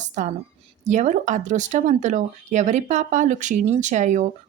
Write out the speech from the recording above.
వస్తాను. ఎవరు అదృష్టవంతులో, ఎవరి పాపాలు క్షీణించాయో.